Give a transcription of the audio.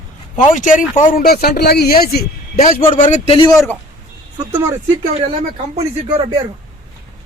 Power steering, power window, central lock, AC, dashboard பாருங்க, தெளிவாக இருக்கும், சுத்தமாக இருக்கும். சீட் கவர் எல்லாமே company seat cover அப்படியே இருக்கும்.